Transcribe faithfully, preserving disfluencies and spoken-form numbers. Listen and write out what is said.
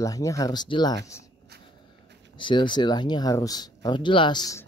Silsilahnya harus jelas. Silsilahnya harus harus jelas.